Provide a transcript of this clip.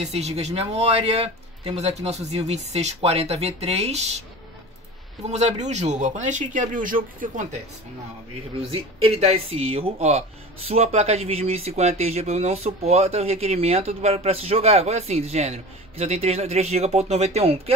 16 GB de memória. Temos aqui nosso Xeon 2640 V3. E vamos abrir o jogo. Ó. Quando a gente quer abrir o jogo, o que que acontece? Vamos lá, abrir, reproduzir. Ele dá esse erro, ó. Sua placa de vídeo 1050 Ti GPU não suporta o requerimento para se jogar. Agora assim, do gênero. Que só tem 3 GB.91. Porque